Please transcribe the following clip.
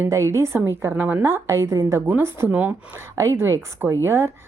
ಇಡೀ ಸಮೀಕರಣವನ್ನು 5ರಿಂದ ಗುಣಿಸ್ತನು. 5 X square.